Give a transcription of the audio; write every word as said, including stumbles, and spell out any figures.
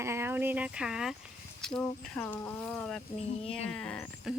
แล้วนี่นะคะ ลูกท้อแบบนี้อะ